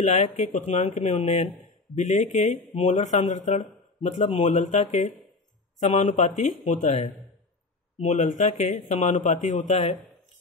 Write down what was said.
विलायक के क्वथनांक में उन्नयन विलेय के मोलर सांद्रता मतलब मोललता के समानुपाती होता है, मोललता के समानुपाती होता है।